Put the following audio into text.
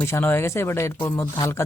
মিশানো হয়ে গেছে। এবারে এরপর মধ্যে হালকা।